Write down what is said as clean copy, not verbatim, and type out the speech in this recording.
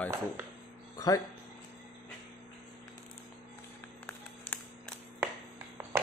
一副，开。